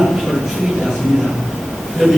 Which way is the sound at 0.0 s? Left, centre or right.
Centre.